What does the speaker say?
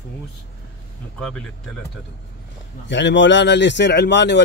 نفوس مقابل الثلاثة دول. يعني مولانا اللي يصير علماني.